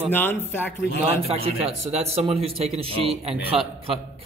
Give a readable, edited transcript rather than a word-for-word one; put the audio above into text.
Non-factory cut. Non-factory cut. So that's someone who's taken a sheet and cut.